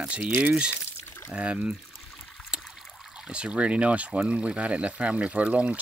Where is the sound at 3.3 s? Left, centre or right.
Centre.